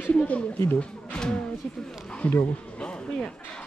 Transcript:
Sini kan dia? Tidur. Ah, situ. Tidur apa? Boleh tak?